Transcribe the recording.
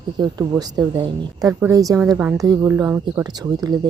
কেউ একটু বসতেও দেয়নি। তারপরে এই যে আমাদের বান্ধবী বললো আমাকে কটা ছবি তুলে দে।